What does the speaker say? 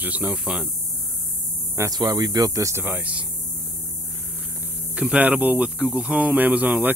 Just no fun. That's why we built this device. Compatible with Google Home, Amazon Alexa.